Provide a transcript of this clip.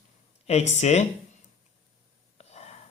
Eksi.